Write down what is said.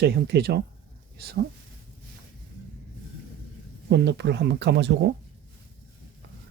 형태죠. 그래서 원로프를 한번 감아주고.